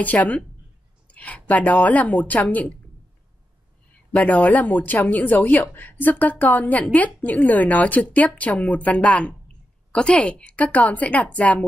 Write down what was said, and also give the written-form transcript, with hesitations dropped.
Chấm. Và đó là một trong những dấu hiệu giúp các con nhận biết những lời nói trực tiếp trong một văn bản. Có thể các con sẽ đặt ra một.